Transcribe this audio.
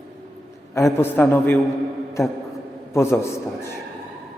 Ale postanowił tak pozostać.